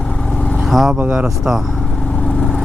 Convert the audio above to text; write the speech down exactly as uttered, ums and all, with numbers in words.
हा बघा रस्ता.